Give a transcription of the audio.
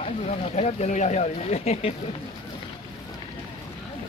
အဲ့လိုတော့ငါဘယ်ကပြန်လို့ရရပြီ။